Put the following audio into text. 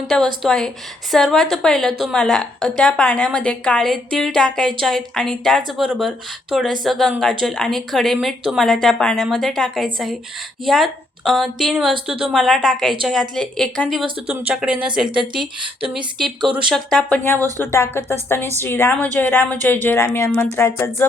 कोणत्या वस्तू आहे? सर्वात पहिलं तुम्हाला त्या पाण्यामध्ये काळे तीळ टाकायचे आहेत आणि त्याचबरोबर थोडंसं गंगाजल आणि खडे मीठ तुम्हाला त्या पाण्यामध्ये टाकायचं आहे. ह्या तीन वस्तू तुम्हाला टाकायच्या. ह्यातले एखादी वस्तू तुमच्याकडे नसेल तर ती तुम्ही स्किप करू शकता, पण ह्या वस्तू टाकत असताना श्रीराम जय राम जय जय राम या मंत्राचा जप.